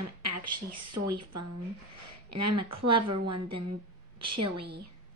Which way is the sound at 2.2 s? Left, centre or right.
Right.